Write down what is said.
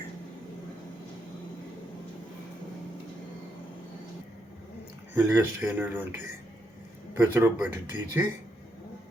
మెల్లిగా స్ట్రైనర్లోంచి పెసరపప్పు బయటకు తీసి.